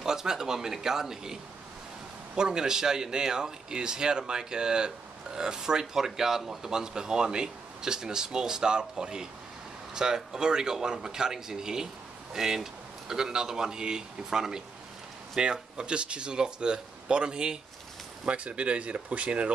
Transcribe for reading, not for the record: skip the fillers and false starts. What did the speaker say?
Hi, it's Matt the 1 Minute Gardener here. What I'm going to show you now is how to make a free potted garden like the ones behind me, just in a small starter pot here. So I've already got one of my cuttings in here, and I've got another one here in front of me. Now I've just chiseled off the bottom here, makes it a bit easier to push in. It